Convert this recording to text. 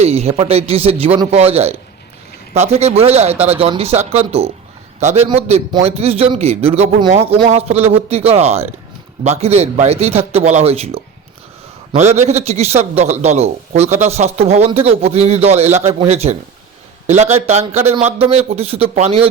এই হেপাটাইটিসের জীবাণু পাওয়া যায়। তা থেকে বোঝা যায় তারা জন্ডিসে আক্রান্ত। তাদের মধ্যে 35 জনকে দুর্গাপুর মহকুমা হাসপাতালে ভর্তি করা হয়। বাকিদের বাড়িতেই থাকতে বলা হয়েছিল। নজর রেখেছে চিকিৎসক দলও। কলকাতার স্বাস্থ্য ভবন থেকেও প্রতিনিধি দল এলাকায় পৌঁছেছেন। এলাকায় ট্যাঙ্কারের মাধ্যমে প্রতিষ্ঠিত পানীয়।